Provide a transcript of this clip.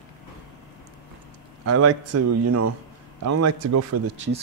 I like to, you know, I don't like to go for the cheese.